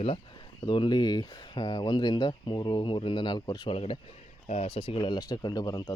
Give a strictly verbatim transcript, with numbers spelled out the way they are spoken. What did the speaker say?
ಅದು ಓನ್ಲಿ ಒಂದರಿಂದ ಮೂರು, ಮೂರರಿಂದ ನಾಲ್ಕು ವರ್ಷ ಒಳಗಡೆ ಆ, ಸಸಿಗಳಲ್ಲಷ್ಟೇ ಕಂಡು ಬರೋಂಥದ್ದು.